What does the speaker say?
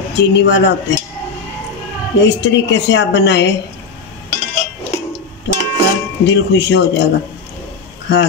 चीनी वाला होता है। ये इस तरीके से आप बनाएं तो आपका दिल खुश हो जाएगा खा।